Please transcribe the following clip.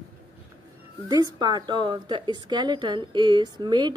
This part of the skeleton is made